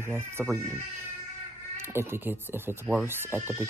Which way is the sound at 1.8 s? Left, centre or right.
Right.